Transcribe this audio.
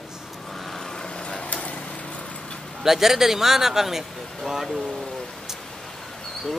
Belajarnya dari mana, Kang nih? Waduh. Dulu.